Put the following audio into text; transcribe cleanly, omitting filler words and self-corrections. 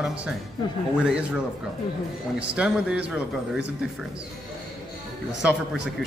I'm saying? Or with the Israel of God. When you stand with the Israel of God, there is a difference. You will suffer persecution.